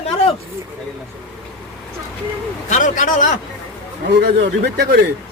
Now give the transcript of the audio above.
মারো। Cuddle cuddle. রিবেটটা করে।